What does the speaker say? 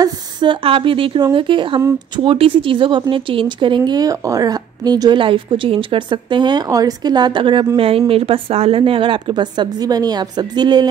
बस आप ये देख रहे होंगे कि हम छोटी सी चीज़ों को अपने चेंज करेंगे और अपनी जो है लाइफ को चेंज कर सकते हैं। और इसके बाद अगर अब मेरे पास सालन है, अगर आपके पास सब्ज़ी बनी है आप सब्ज़ी ले लें।